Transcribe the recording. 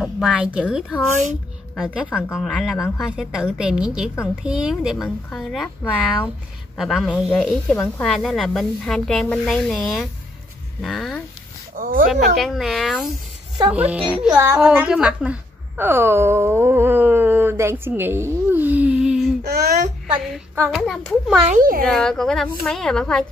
Một vài chữ thôi. Và cái phần còn lại là bạn Khoa sẽ tự tìm những chữ còn thiếu để bạn Khoa ráp vào. Và bạn mẹ gợi ý cho bạn Khoa đó là bên hai trang bên đây nè. Đó. Ủa, xem là trang nào. Sao có chữ giờ? Ô, cái mặt nè. Ồ, đang suy nghĩ. Ừ, còn có 5 phút mấy rồi. Còn có 5 phút mấy rồi bạn Khoa.